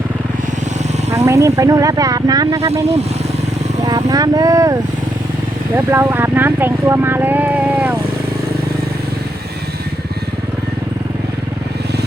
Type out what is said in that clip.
ทางแม่นิ่มไปนู่นแล้วไปอาบน้ำนะคะแม่นิ่ม ไปอาบน้ำเลย เดี๋ยวเราอาบน้ำแต่งตัวมาแล้ว